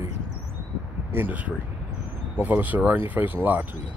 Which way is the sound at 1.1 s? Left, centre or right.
Right.